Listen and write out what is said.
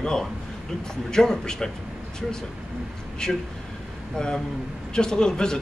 On, look from a German perspective. Seriously. You should, just a little visit.